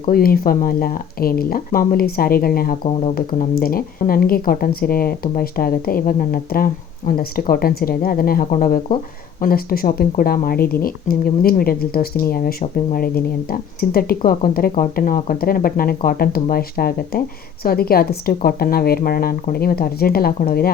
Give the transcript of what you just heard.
Uniform ಎಲ್ಲ ಏನಿಲ್ಲ, ಮಾಮೂಲಿ ಸ್ಯಾರಿಗಳನ್ನೇ ಹಾಕೊಂಡು ಹೋಗ್ಬೇಕು ನಮ್ಮದೇ. ನನಗೆ ಕಾಟನ್ ಸೀರೆ ತುಂಬ ಇಷ್ಟ ಆಗುತ್ತೆ. ಇವಾಗ ನನ್ನ ಹತ್ರ ಒಂದಷ್ಟು ಕಾಟನ್ ಸೀರೆ ಇದೆ, ಅದನ್ನೇ ಹಾಕೊಂಡು ಹೋಗಬೇಕು. ಒಂದಷ್ಟು ಶಾಪಿಂಗ್ ಕೂಡ ಮಾಡಿದ್ದೀನಿ, ನಿಮಗೆ ಮುಂದಿನ ವೀಡಿಯೋದಲ್ಲಿ ತೋರಿಸ್ತೀನಿ ಯಾವ್ಯಾವ ಶಾಪಿಂಗ್ ಮಾಡಿದ್ದೀನಿ ಅಂತ. ಸಿಂಥೆಟಿಕ್ಕು ಹಾಕೊತಾರೆ, ಕಾಟನ್ನು ಹಾಕೊತಾರೆ, ಬಟ್ ನನಗೆ ಕಾಟನ್ ತುಂಬ ಇಷ್ಟ ಆಗುತ್ತೆ. ಸೊ ಅದಕ್ಕೆ ಆದಷ್ಟು ಕಾಟನ್ನ ವೇರ್ ಮಾಡೋಣ ಅಂದ್ಕೊಂಡಿದ್ದೀನಿ. ಮತ್ತು ಅರ್ಜೆಂಟಲ್ಲಿ ಹಾಕೊಂಡು ಹೋಗಿದೆ.